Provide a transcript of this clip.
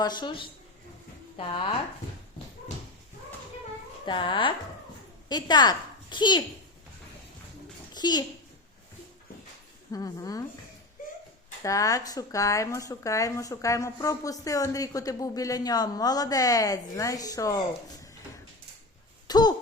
Прошу ж. Так. Так. І так. Кі. Кі. Угу. Так, шукаємо, шукаємо, шукаємо. Пропустив, Андрійко, ти був біля нього. Молодець, знайшов. Ту.